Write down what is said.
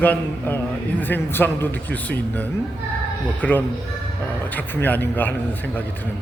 인생 무상도 느낄 수 있는 뭐 그런 작품이 아닌가 하는 생각이 드는데.